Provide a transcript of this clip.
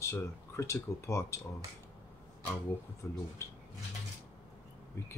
A critical part of our walk with the Lord. We